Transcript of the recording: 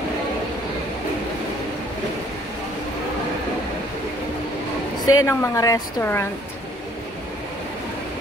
So, yan ang mga restaurant.